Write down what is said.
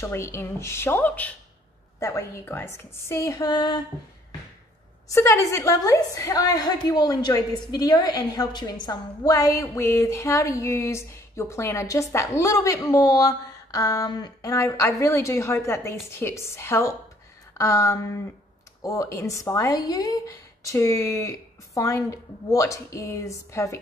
In shot. That way you guys can see her. So that is it, lovelies. I hope you all enjoyed this video and helped you in some way with how to use your planner just that little bit more. And I really do hope that these tips help or inspire you to find what is perfect.